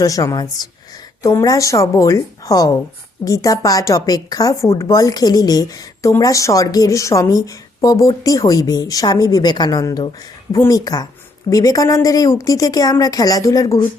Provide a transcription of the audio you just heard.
সমাজ। তোমরা সবল হও, গীতা পাঠ অপেক্ষা ফুটবল খেলিলে তোমরা স্বর্গের সমীপবর্তী হইবে। স্বামী বিবেকানন্দ। ভূমিকা। বিবেকানন্দের এই উক্তি থেকে আমরা খেলাধুলার গুরুত্ব।